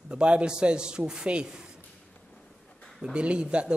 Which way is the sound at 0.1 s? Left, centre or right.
Right.